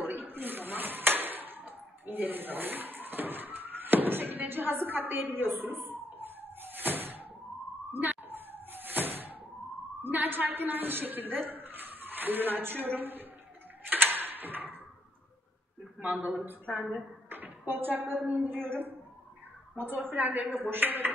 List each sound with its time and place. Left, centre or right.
0.0 s a sound: right
10.0 s a woman's voice: right
13.8 s tick-tock: right
16.0 s speech: right
16.7 s a woman's voice: centre
17.3 s a sound: right
18.4 s a woman's voice: right